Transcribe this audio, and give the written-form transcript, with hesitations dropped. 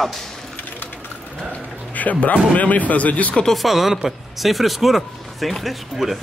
Isso é brabo mesmo, hein, Fez? É disso que eu tô falando, pai. Sem frescura. Sem frescura.